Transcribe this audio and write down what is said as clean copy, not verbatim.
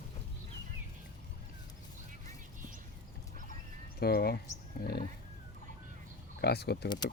তো এই কাজ করতে করতে।